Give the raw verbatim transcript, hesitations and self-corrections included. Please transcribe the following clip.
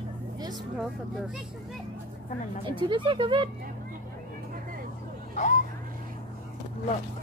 This Look at this. Into the thick of it. Look.